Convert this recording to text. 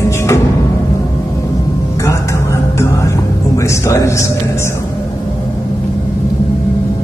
Gotham adora uma história de superação.